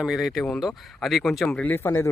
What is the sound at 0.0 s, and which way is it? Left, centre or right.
Speech, centre.